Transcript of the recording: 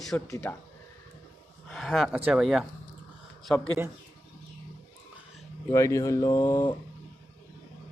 65টা। হ্যাঁ, আচ্ছা ভাইয়া, সব কিছু ইউআইডি হলো।